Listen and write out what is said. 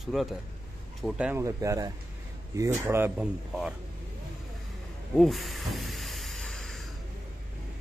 खूबसूरत है, छोटा है मगर प्यारा है। ये बड़ा बम्पार। उफ।